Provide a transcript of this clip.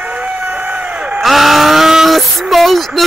Ah, smoke.